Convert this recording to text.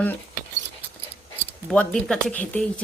বদ্দির কাছে খেতেই।